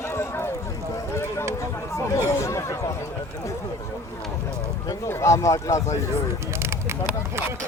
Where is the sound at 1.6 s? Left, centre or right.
Left.